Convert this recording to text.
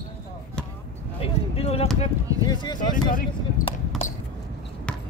Ay, tinulak, rep. Sige, sige, Sorry, sorry.